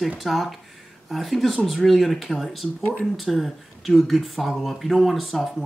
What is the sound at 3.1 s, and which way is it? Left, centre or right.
A woman's voice, centre.